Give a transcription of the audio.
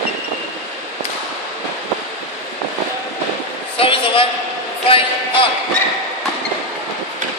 Service over, 5 all.